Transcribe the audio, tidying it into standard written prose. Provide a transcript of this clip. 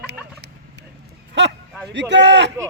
વિકા.